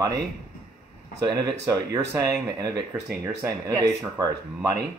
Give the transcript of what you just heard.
Money. So innovate. So you're saying that innovate, Christine, you're saying that innovation requires money.